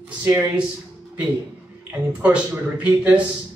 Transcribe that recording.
Series B. And of course you would repeat this.